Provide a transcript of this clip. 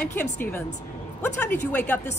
I'm Kim Stevens. What time did you wake up this